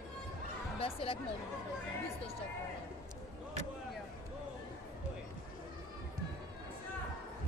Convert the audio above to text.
Beszélek magunkról. Biztos csak holnap. Ja.